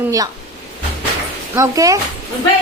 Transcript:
Okay.